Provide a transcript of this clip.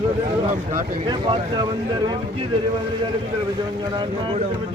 એ 5, 10, 15, 20, 25, 30, 35, 40, 45, 55.